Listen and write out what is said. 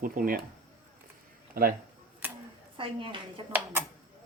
คุดพวกเนี้ย อะไร ใส่แง่งอันนี้จักหน่อย